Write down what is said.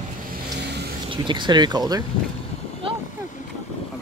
Do you think it's gonna be colder? No, I don't think so.